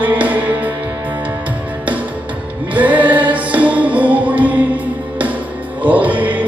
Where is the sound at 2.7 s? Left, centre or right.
Right.